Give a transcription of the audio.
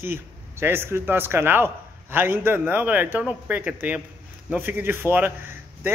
Aqui, já é inscrito no nosso canal? Ainda não, galera? Então não perca tempo, não fique de fora.